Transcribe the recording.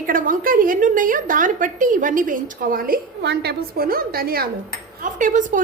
ఇక్కడ వంకాయలు ఎన్ని ఉన్నాయో దాన్ని బట్టి ఇవన్నీ వేయించుకోవాలి. 1 టేబుల్ స్పూను ధనియాలు, half table spoon.